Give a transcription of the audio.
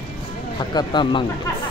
博多満月。